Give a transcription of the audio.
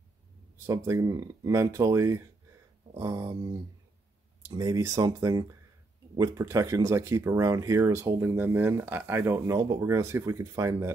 Something mentally, maybe something with protections I keep around here is holding them in. I don't know, but we're going to see if we can find that.